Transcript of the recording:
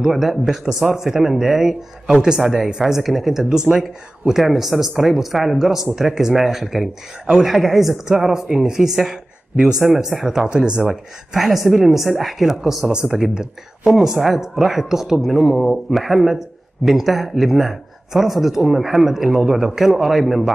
الموضوع ده باختصار في 8 دقائق أو 9 دقائق، فعايزك انك انت تدوس like وتعمل subscribe وتفعل الجرس وتركز معايا يا أخي الكريم. أول حاجة عايزك تعرف ان في سحر بيسمى بسحر تعطيل الزواج. فعلى سبيل المثال احكي لك قصة بسيطة جدا. ام سعاد راحت تخطب من ام محمد بنتها لابنها، فرفضت ام محمد الموضوع ده، وكانوا قرايب من بعض.